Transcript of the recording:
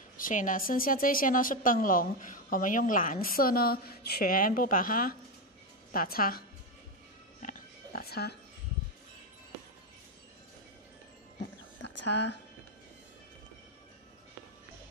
所以呢，剩下这些呢是灯笼，我们用蓝色呢全部把它打叉，打叉，打叉。